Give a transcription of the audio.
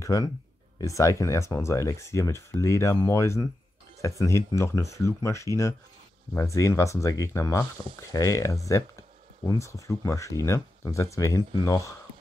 Können. Wir cyclen erstmal unser Elixier mit Fledermäusen. Setzen hinten noch eine Flugmaschine. Mal sehen, was unser Gegner macht. Okay, er zappt unsere Flugmaschine. Dann setzen wir hinten noch